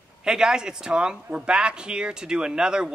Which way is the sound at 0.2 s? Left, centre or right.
Centre.